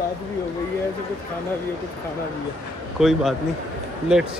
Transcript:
रात भी हो गई है, ऐसे कुछ खाना भी है, कुछ खाना भी है, कोई बात नहीं, लेट्स.